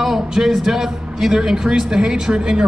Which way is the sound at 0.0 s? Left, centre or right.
Centre.